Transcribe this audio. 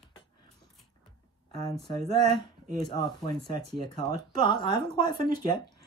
And so there is our poinsettia card, but I haven't quite finished yet.